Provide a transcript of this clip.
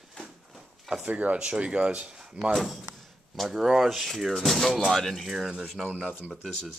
I figure I'd show you guys my garage here. There's no light in here and there's no nothing, but this is